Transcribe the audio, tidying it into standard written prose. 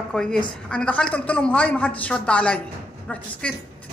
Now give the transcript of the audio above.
كويسة. أنا دخلت قلت لهم hi، محدش رد عليا، رحت سكت.